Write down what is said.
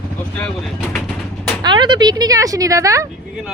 10 টাকা করে। আমরা তো পিকনিকে আসিনি দাদা। পিকনিকে।